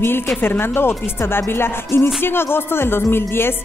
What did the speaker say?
Que Fernando Bautista Dávila inició en agosto del 2010.